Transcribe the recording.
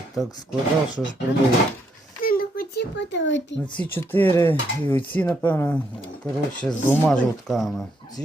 Так складав, що ж продаю. Ти не хотів подивитися. Ну ці чотири і оці, напевно, коротше, з двома жовтками. Ці.